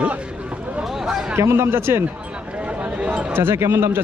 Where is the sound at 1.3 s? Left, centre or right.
Right.